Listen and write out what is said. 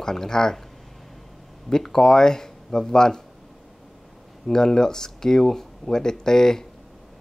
Khoản ngân hàng, Bitcoin, vân vân. Ngân lượng skill USDT.